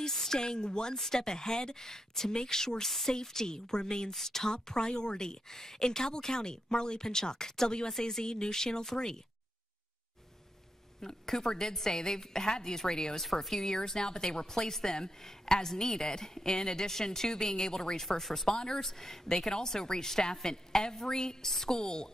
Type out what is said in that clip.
Staying one step ahead to make sure safety remains top priority. In Cabell County, Marley Pinchuk, WSAZ News Channel 3. Cooper did say they've had these radios for a few years now, but they replace them as needed. In addition to being able to reach first responders, they can also reach staff in every school.